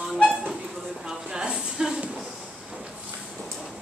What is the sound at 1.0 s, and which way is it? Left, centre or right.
Speech, right.